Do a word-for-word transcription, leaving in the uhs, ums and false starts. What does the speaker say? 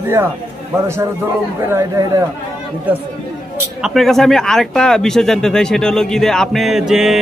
দিয়া মানুষের জুলুম করে এটা এটা নিতেছে। আপনার কাছে আমি আরেকটা বিষয় জানতে চাই, সেটা হলো কি যে আপনি যে।